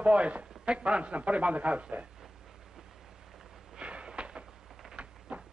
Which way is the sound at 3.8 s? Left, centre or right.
Right.